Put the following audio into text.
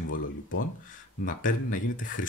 Σύμβολο λοιπόν να παίρνει να γίνεται.